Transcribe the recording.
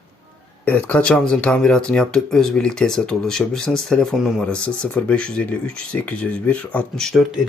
Evet, kaçağımızın tamiratını yaptık. Özbirlik Tesisat'a ulaşabilirsiniz. Telefon numarası 0553 801 64.